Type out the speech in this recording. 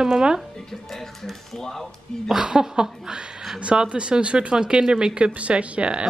Mama? Ik heb echt geen flauw idee. Ze had dus zo'n soort van kindermake-up setje.